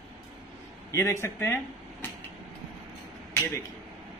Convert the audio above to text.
ये देख सकते हैं, ये देखिए।